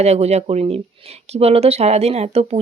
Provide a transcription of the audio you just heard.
গোজা করিনি। কী বলো তো, সারাদিন এত।